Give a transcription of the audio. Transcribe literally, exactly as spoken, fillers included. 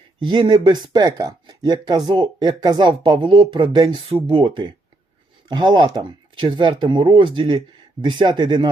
Є небезпека, як казав, як казав Павло про день суботи. Галатам в четвертому розділі десятий.